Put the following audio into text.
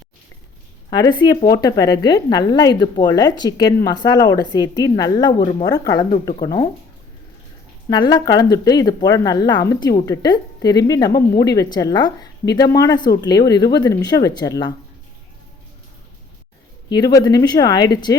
அரிசியை போட்ட பிறகு நல்லா இது போல் சிக்கன் மசாலாவோட சேர்த்தி நல்லா ஒரு முறை கலந்து விட்டுக்கணும். நல்லா கலந்துட்டு இது போல் நல்லா அமுத்தி விட்டுட்டு திரும்பி நம்ம மூடி வச்சிடலாம். மிதமான சூட்லேயே ஒரு 20 நிமிஷம் வச்சிடலாம். 20 நிமிஷம் ஆயிடுச்சு.